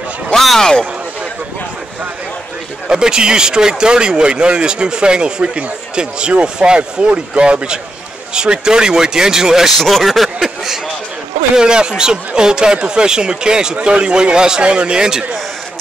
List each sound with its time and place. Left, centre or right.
0.3 s a sound: centre
2.9 s speech: centre
9.8 s speech: centre
11.5 s speech: right